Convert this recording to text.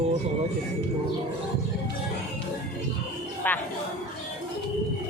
270 โล ไป